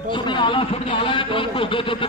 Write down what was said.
سمجھا لا، سمجھا لے، کوئی بھوگے چ۔